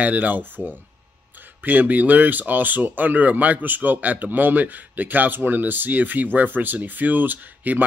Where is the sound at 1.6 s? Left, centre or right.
Right.